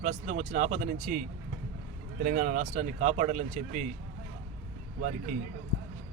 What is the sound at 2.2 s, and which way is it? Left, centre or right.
Speech, right.